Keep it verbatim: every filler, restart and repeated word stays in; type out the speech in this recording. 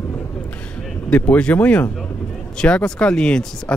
Depois de amanhã. De Águas Calientes.